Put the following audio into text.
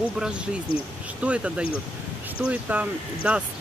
Образ жизни. Что это дает? Что это даст?